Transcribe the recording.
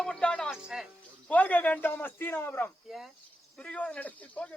உண்டானால் போக வேண்டாம் அஸ்தினாபுரம். துரியோதனிடத்தில் போக.